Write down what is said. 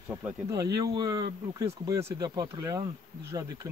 S-au plătit. Da, eu lucrez cu băieții de-a patrulea an, deja de când.